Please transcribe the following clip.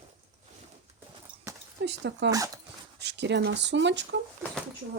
Ось така шкіряна сумочка. Ось хочу.